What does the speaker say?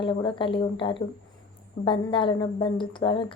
కూడా కలిగి ఉంటారు. బంధాలను, బంధుత్వాలను.